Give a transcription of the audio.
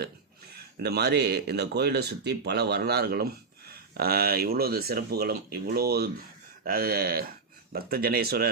இந்த மாதிரி இந்த கோயிலை சுற்றி பல வரலாறுகளும் இவ்வளோ சிறப்புகளும் இவ்வளோ அதாவது பக்த ஜனேஸ்வரர்.